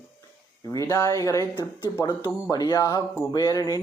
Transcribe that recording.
விநாயகரை திருப்திப்படுத்தும்படியாக குபேரனின்.